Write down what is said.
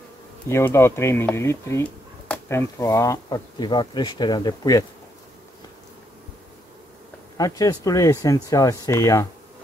Eu dau 3 ml pentru a activa creșterea de puiet. Acest ulei esențial se ia.